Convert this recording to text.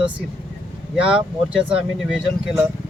तहसील या मोर्चाचं आम्ही नियोजन केलं.